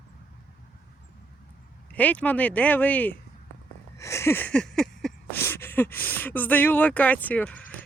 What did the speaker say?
Гетьмани, де ви? Здаю локацію.